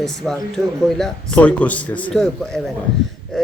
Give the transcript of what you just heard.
Var. Toyko'yla Toyko sitesi. Toyko, evet.